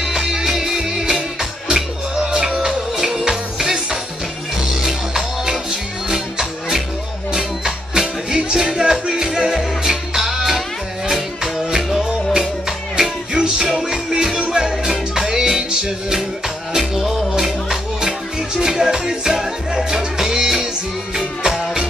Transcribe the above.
Whoa, listen, I want you to know that each and every day I thank the Lord. You showing me the way to make sure I go each and every Sunday to visit God's.